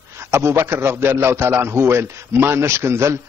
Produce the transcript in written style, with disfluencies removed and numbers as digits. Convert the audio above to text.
ابوبکر رضی الله تعالی عنه وویل، ما نه ښکنځل.